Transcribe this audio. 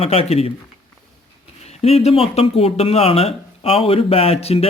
കണക്കാക്കിയിരിക്കുന്നത്. ഇനി ഇത് മൊത്തം കൂട്ടുന്നതാണ് ആ ഒരു ബാച്ചിന്റെ.